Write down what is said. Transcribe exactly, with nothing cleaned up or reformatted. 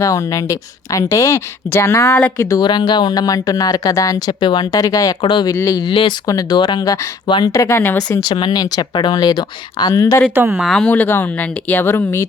ఉండండి. అంటే జనాలకి దూరంగా ఉండమంటున్నారు కదా అని చెప్పి ఒంటరిగా ఎక్కడో వెళ్ళి ఇల్లు వేసుకుని దూరంగా ఒంటరిగా నివసించమని నేను చెప్పడం లేదు. అందరితో మామూలుగా ఉండండి. ఎవరు మీ.